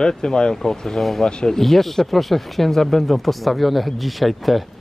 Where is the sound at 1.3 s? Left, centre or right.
Centre.